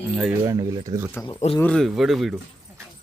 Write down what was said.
అయ్యో అండి, వీళ్ళు ఎట్ట తిరుగుతారు? ఊరు వీడు వీడు.